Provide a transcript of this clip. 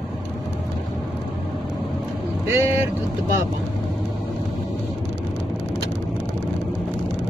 البرد والضبابه.